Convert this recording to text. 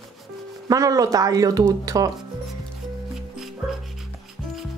Ma non lo taglio tutto.